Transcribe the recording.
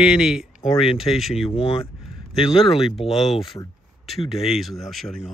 Any orientation you want. They literally blow for 2 days without shutting off.